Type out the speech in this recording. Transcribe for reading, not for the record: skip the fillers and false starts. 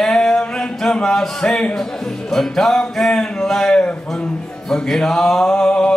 Traveling to myself, but talk and laugh and forget all.